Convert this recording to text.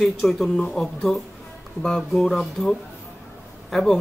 চৈতন্য অব্দ বা গৌরাব্দ এবং।